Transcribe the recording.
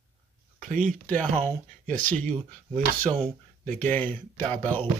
Please stay home. You'll see you real soon. The game about over.